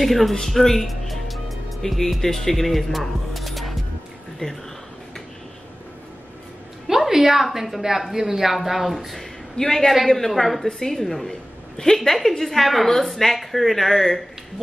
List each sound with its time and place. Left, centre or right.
0.0 s speech: centre
4.4 s speech: left
6.9 s a woman's voice: centre
9.6 s a man's voice: centre